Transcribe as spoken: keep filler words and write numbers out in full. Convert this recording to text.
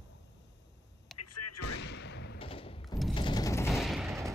Incendiary.